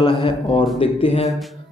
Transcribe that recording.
है और देखते हैं।